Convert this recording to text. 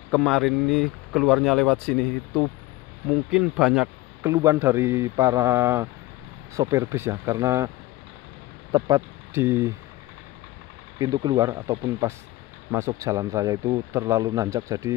Kemarin ini keluarnya lewat sini itu mungkin banyak keluhan dari para sopir bis ya, karena tepat di pintu keluar ataupun pas masuk jalan raya itu terlalu nanjak, jadi